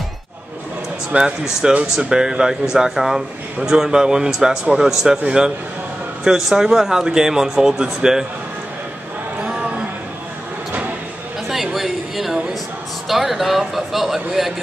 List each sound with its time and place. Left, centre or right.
1.1 s speech: right; by 5.2 s centre
6.2 s speech: centre
11.4 s a sound: centre
13.1 s speech: centre